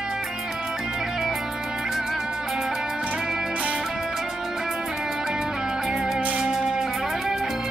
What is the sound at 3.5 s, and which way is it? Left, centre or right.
Music, right.